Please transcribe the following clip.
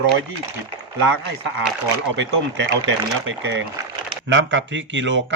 120 ล้างให้สะอาดก่อนเอาไปต้มแกะเอาแต่เนื้อไปแกง น้ำกะทิกิโล